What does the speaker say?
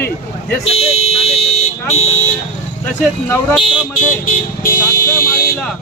हे सगळे कार्यकर्ते काम करते. तसेच नवरात्रामध्ये सातव्या माळीला.